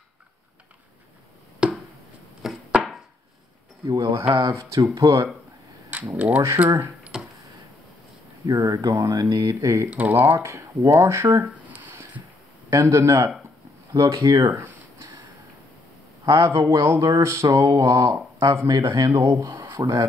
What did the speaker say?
You will have to put a washer. You're gonna need a lock washer and the nut. Look here. I have a welder, so I've made a handle for that.